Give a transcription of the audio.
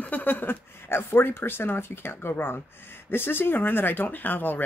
At 40% off, you can't go wrong. This is a yarn that I don't have already.